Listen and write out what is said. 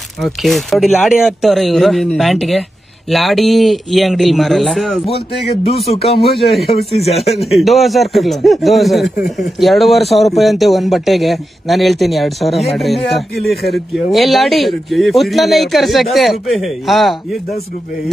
Okay, ನೋಡಿ ಲಾಡಿ ಹಾಕ್ತವ್ರೆ ಇವರು ಪ್ಯಾಂಟ್ಗೆ. ಲಾಡಿ ಈ ಅಂಗಡಿಲಿ ಮಾರಲ್ಲ. बोलते हैं कि 200 कम हो जाएगा, उससे ज्यादा नहीं। 2000 ಕರ್ಲು, 2000, 2,500 ರೂಪಾಯಿ ಅಂತೆ ಒಂದ್ ಬಟ್ಟೆಗೆ. ನಾನು ಹೇಳ್ತೀನಿ 2000 ಮಾಡ್ರಿ ಅಂತ. आपके लिए खरीद किया। ಏ ಲಾಡಿ, ಉತ್ನಾ ನೈ ಕರ್ ಸಕ್ತೆ. ಹಾ. ये 10 रुपए।